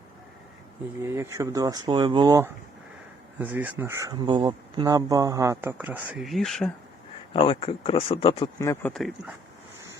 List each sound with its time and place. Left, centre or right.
1.0 s speech: centre
7.3 s speech: left; by 9.3 s centre